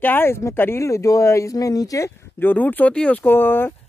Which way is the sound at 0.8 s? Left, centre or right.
Left.